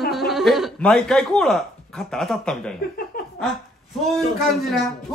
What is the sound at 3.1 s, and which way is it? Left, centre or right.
Laughter, left.